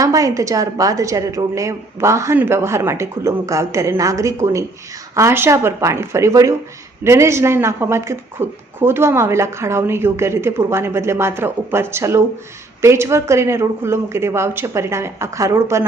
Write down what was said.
લાંબા ઇંતજાર બાદ જ્યારે રોડને વાહન વ્યવહાર માટે ખુલ્લો મુકાયો ત્યારે નાગરિકોની આશા પર પાણી ફરી વળ્યું. ડ્રેનેજ લાઇન નાખવા માટે ખોદવામાં આવેલા ખાડાઓને યોગ્ય રીતે પૂરવાને બદલે માત્ર ઉપર છલ્લો પેચવર્ક કરીને રોડ ખુલ્લો મૂકી દેવાયો છે. પરિણામે આખા રોડ પર